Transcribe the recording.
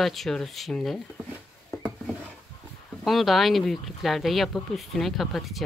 Açıyoruz şimdi. Onu da aynı büyüklüklerde yapıp üstüne kapatacağız.